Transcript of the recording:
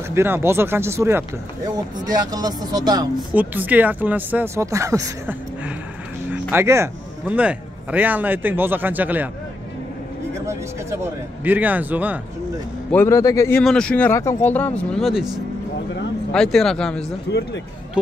Beraman. Bozor qancha so'rayapti? 30 ga yaqinlashsa sotamiz. 30 ga yaqinlashsa sotamiz. Aka, bunday realni ayting, bozor qancha qilyapti? 25 gacha boryapti. Berganingiz yo'q, ha? Shunday. Boymurod aka, imini shunga raqam qoldiramizmi, nima deysiz? Qoldiramiz. Ayting raqamingizni. 4lik.